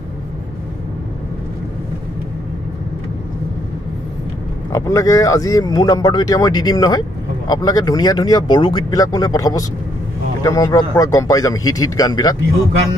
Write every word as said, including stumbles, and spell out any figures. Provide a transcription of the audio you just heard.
আপোনালোকে আজি মোৰ নাম্বাৰটো এতিয়া মই দি দিম নহয়, আপোনালোকে ধুনীয়া ধুনীয়া বড়ো গীতবিলাক মোলৈ পঠাবচোন, তেতিয়া মই পূৰা গম পাই যাম হিট হিট গানবিলাক। বিহু গান।